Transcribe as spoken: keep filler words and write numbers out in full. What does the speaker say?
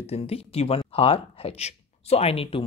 Within the given R H. So I need to